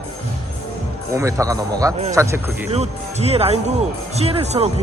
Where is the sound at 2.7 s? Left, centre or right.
Right.